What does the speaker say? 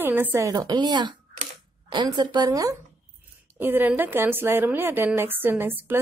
Minus ஆகிடும் இல்லையா? Answer பாருங்க, இது ரெண்டும் கேன்சல் ஆயிரும் இல்லையா? 10x 10x plus.